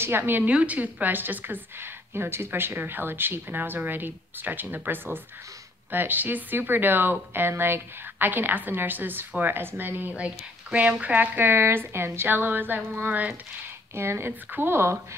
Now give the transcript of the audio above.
She got me a new toothbrush just because, you know, toothbrushes are hella cheap and I was already stretching the bristles. But she's super dope, and like I can ask the nurses for as many like graham crackers and Jell-O as I want, and it's cool.